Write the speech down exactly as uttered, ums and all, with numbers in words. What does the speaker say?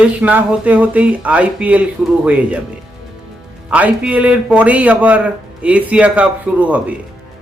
শেষ না হতে হতেই আইপিএল শুরু হয়ে যাবে। আইপিএল এর পরেই আবার এশিয়া কাপ শুরু হবে।